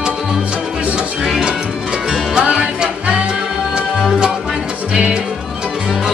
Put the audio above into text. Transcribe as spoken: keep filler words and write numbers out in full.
Lonesome whistle scream, like a hound wag his tail.